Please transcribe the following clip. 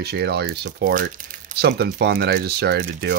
Appreciate all your support. Something fun that I just started to do.